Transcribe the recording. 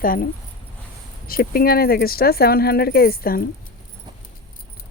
ఇస్తాను. షిప్పింగ్ అనేది ఎక్స్ట్రా, 700కే ఇస్తాను.